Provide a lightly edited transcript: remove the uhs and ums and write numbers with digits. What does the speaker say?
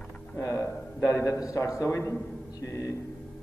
دا دلته start شوی دی چې.